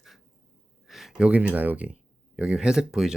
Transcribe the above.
여기입니다. 여기 회색 보이죠?